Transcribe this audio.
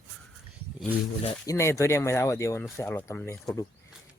એ ઓલા એને એ ધોરિયામાં આવવા દેવાનું છે. હાલો, તમને થોડુંક.